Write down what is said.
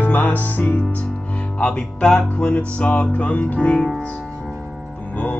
My seat. I'll be back when it's all complete. The moment.